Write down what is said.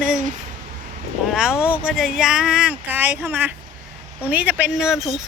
หนึ่ง เราก็จะย่างกายเข้ามา ตรงนี้จะเป็นเนินสูง